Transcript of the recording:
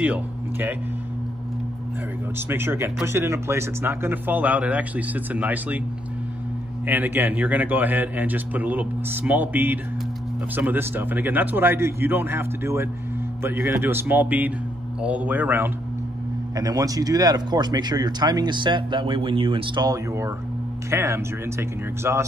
Seal, okay? There we go. Just make sure, again, push it into place. It's not gonna fall out. It actually sits in nicely. And again, you're gonna go ahead and just put a little small bead of some of this stuff. And again, that's what I do. You don't have to do it, but you're gonna do a small bead all the way around. And then once you do that, of course, make sure your timing is set. That way when you install your cams, your intake and your exhaust,